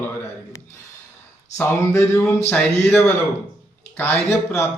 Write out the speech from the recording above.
ഉള്ളവരായിരിക്കും. സൗന്ദര്യവും ശരീരബലവും കാര്യപ്രാപ്തി.